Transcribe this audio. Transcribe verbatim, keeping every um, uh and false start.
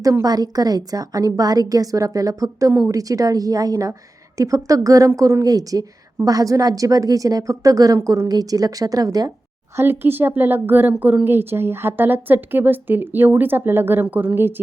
एकदम बारीक करायचा आणि बारीक गॅसवर आपल्याला फक्त मोहरीची डाळ ही आहे ना ती फक्त गरम करून घ्यायची, भाजून अजिबात घ्यायची नाही, फक्त गरम करून घ्यायची, लक्षात राहू द्या. हलकीशी आपल्याला गरम करून घ्यायची आहे, हाताला चटके बसतील एवढीच आपल्याला गरम करून घ्यायची.